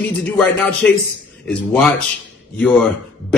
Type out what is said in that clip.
Need to do right now, Chase, is watch your